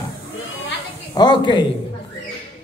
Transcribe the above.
Oke.